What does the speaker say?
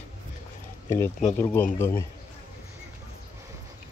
Или это на другом доме?